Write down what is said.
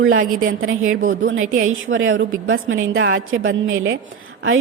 ಸುಳ್ಳಾಗಿದೆ ಅಂತಲೇ ಹೇಳ್ಬೋದು. ನಟಿ ಐಶ್ವರ್ಯ ಅವರು ಬಿಗ್ ಬಾಸ್ ಮನೆಯಿಂದ ಆಚೆ ಬಂದ ಮೇಲೆ.